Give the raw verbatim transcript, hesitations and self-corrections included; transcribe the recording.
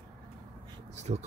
Still.